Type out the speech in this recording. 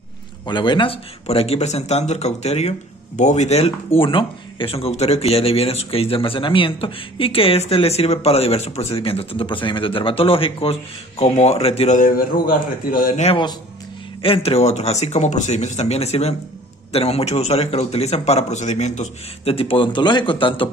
Hola, buenas. Por aquí presentando el cauterio Bovidel 1. Es un cauterio que ya le viene en su case de almacenamiento y que este le sirve para diversos procedimientos, tanto procedimientos dermatológicos como retiro de verrugas, retiro de nevos, entre otros. Así como procedimientos también le sirven. Tenemos muchos usuarios que lo utilizan para procedimientos de tipo odontológico, tanto